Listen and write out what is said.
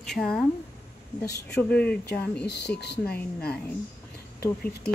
Jam. The strawberry jam is 6.99, 250.